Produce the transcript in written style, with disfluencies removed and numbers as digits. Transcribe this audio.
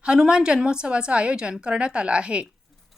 हनुमान जन्मोत्सवाचं आयोजन करण्यात आलं आहे.